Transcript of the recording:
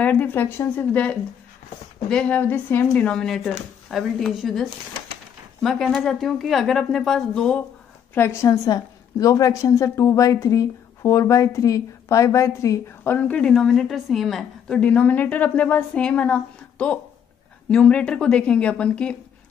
The fractions if they have the same denominator. I will teach you this. मैं कहना चाहती हूँ कि अगर अपने पास दो फ्रैक्शंस हैं, 2/3, 4/3, 5/3 और उनके डिनोमिनेटर सेम है, तो डिनोमिनेटर अपने पास सेम है ना, तो न्यूमरेटर को देखेंगे अपन कि।